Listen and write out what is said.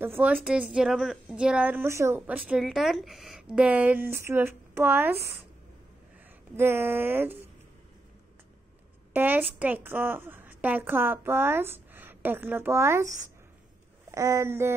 The first is Geronimo Super Stilton, then Swift Paws, then Test Technopaws, and